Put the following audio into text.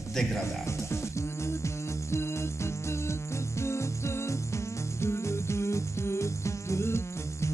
Degradata.